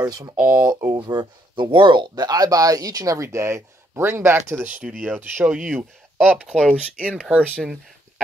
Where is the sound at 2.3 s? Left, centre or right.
Right.